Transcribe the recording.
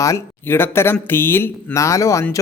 ഇടത്തരം തീയിൽ 4-5.